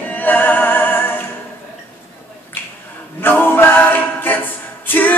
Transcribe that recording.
Line. Nobody gets too.